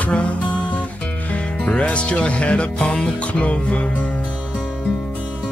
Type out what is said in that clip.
Cry. Rest your head upon the clover.